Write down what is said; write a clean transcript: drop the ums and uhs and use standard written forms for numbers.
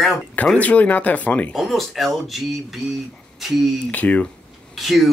Conan's really not that funny. Almost LGBTQ. Q.